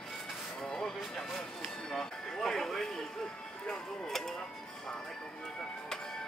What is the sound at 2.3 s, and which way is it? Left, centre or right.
Music, centre.